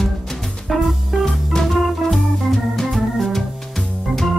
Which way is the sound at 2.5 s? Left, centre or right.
Centre.